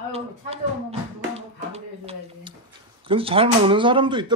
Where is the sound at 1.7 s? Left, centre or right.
Centre.